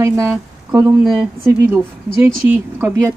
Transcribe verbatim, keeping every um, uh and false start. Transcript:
Kolejne kolumny cywilów, dzieci, kobiety.